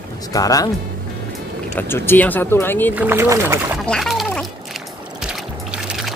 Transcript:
Sekarang kita cuci yang satu lagi teman-teman. Mobil apa ini teman-teman?